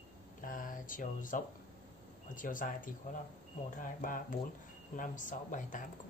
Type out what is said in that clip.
là chiều rộng, còn chiều dài thì có là 1 2 3 4 5 6 7 8.